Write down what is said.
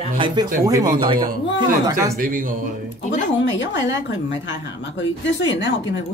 係好希望大家，希望大家即係唔俾面我喎你。我覺得好味，因為咧佢唔係太鹹啊，佢即係雖然咧我見佢好。